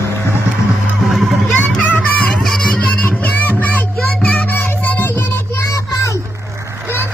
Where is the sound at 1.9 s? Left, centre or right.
Left.